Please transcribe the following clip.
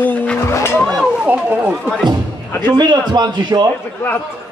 Oh, oh, oh. Schon widder 20 Johr?